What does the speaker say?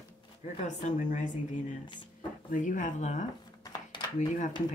Virgo, Sun, Moon, Rising, Venus. Will you have love? Will you have compassion?